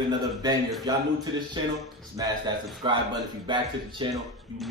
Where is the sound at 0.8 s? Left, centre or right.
Centre.